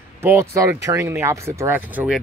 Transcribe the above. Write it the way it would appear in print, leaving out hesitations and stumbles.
Both started turning in the opposite direction, so we had